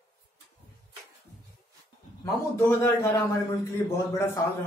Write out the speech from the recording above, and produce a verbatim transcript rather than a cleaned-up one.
मामू, दो हज़ार अठारह हमारे मुल्क के लिए बहुत बड़ा साल रहा।